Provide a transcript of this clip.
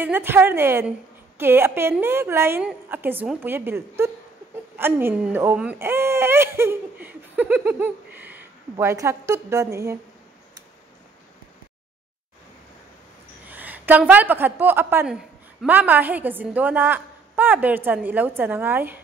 Na thar nen ke a pen mek laiin a ke zungpui a bilh tut a ninawm e buaithlak tut dawn anih hi. Tlangval pakhat pawh a pan, Mama hei ka zin dawn a, pa ber chan i lo chan angai.